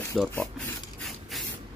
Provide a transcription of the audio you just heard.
Door po.